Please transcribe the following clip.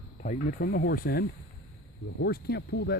Tighten it from the horse end. The horse can't pull that